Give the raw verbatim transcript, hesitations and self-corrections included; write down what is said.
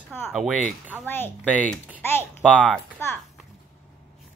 Awake. Awake. Bake. Bake. Bach. Bach.